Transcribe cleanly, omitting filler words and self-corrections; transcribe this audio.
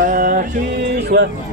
Sib suav.